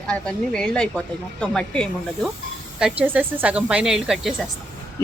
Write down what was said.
అవన్నీ వేళ్ళు అయిపోతాయి, మొత్తం మట్టి ఏమి ఉండదు. కట్ చేసేసి సగం పైన వేళ్ళు కట్ చేసేస్తాం.